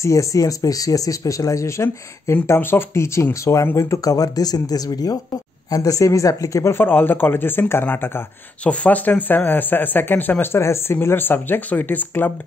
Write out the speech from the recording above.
CSE and CSE specialization in terms of teaching. So I'm going to cover this in this video, and the same is applicable for all the colleges in Karnataka. So first and second semester has similar subjects, so it is clubbed.